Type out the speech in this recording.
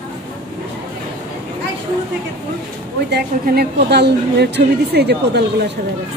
শুরু থেকে ওই দেখ ওখানে কোদাল ছবি দিছে, এই যে কোদালগুলো সাজা রাখছে।